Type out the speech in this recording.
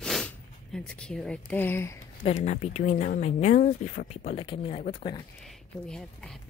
That's cute right there. Better not be doing that with my nose before people look at me like, what's going on? Here we have